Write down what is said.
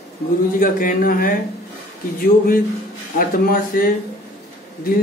गुरुजी का कहना है कि जो भी आत्मा से दिल।